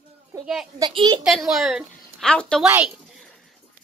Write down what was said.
To get the Ethan word out the way.